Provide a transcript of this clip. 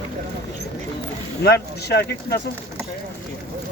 Bunlar dişi erkek nasıl?